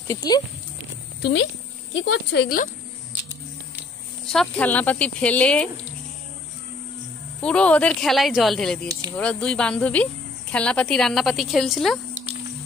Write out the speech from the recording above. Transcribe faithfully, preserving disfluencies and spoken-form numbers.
তিতলি, তুমি কি করছো এগুলো? সব খেলনাপাতি ফেলে পুরো ওদের খেলায় জল ঢেলে দিয়েছে। ওরা দুই বান্ধবী খেলনাপাতি রান্নাপাতি খেলছিল।